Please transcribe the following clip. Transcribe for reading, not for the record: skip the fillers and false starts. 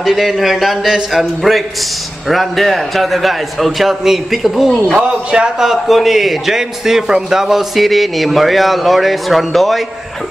Adeline Hernandez and Bricks Randel. Shout out guys. Og shout ni Peekaboo. Og shout out ko ni James T from Davao City, ni Maria Lourdes Rondoy.